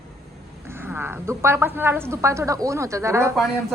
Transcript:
हा, दुपारपासून आलो, दुपार थोडं ऊन होतं जरा. एवढं पाणी आमचं.